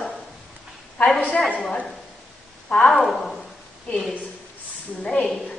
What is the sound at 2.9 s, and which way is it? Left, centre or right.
Speech, centre.